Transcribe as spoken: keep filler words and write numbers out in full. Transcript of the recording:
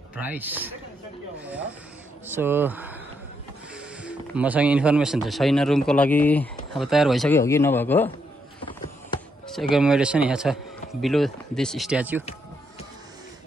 Price. So मसँग information चाहिँ छैन रुमको लागि। अब तयार भइसक्यो हो कि नभएको हो। एकोमोडेसन यहाँ छ, below this statue.